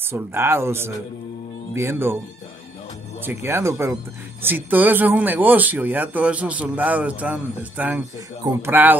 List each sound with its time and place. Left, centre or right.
0.1 s speech: centre
3.3 s speech: centre